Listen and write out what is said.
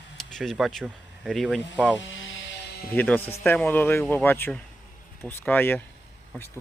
Щось бачу, рівень впав. В гідросистему долив, бо бачу, пускає. Ось тут.